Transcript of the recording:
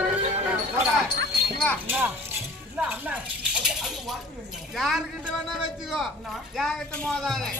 போடா, இங்க வா. யாருக்கிட்ட வேணா வச்சுக்கோ, என்கிட்ட மோதாத.